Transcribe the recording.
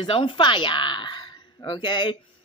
Is on fire. Okay.